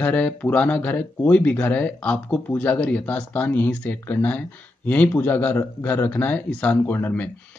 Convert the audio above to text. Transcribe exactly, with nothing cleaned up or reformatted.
घर है, पुराना घर है, कोई भी घर है, आपको पूजा घर यथास्थान यहीं सेट करना है, यहीं पूजा घर घर रखना है ईशान कॉर्नर में।